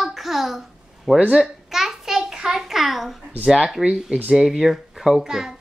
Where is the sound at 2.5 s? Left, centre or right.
Centre.